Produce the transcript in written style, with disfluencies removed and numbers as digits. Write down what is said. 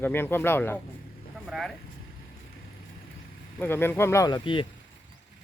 ก็แม่นความเล่าล่ะ ธรรมดาเด้ มันก็แม่นความเล่าล่ะพี่